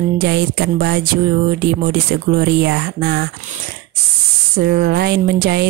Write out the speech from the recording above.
Menjahitkan baju di Modise Gloria. Nah, selain menjahit